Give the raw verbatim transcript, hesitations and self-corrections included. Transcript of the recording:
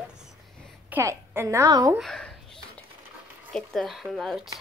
Okay, and now just get the remote.